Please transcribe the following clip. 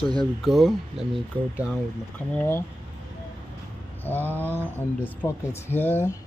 So here we go. Let me go down with my camera. On the sprocket here.